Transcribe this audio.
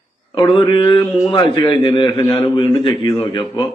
അവിടെ നിന്ന് ഒരു 3 ആഴ്ച കഴിഞ്ഞതിന് ശേഷം ഞാൻ വീണ്ടും ചെക്ക് ചെയ്ത് നോക്കിയപ്പോൾ